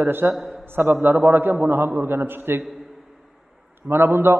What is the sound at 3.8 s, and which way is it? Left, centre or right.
Speech, right.